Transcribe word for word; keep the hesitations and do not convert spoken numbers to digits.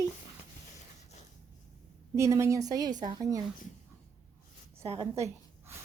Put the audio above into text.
Hindi naman yan sa'yo, eh. Sa akin yan. Sa akin to eh.